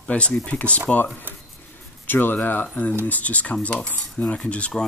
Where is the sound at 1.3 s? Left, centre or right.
Right.